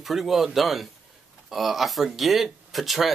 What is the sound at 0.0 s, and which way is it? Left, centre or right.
Speech, centre.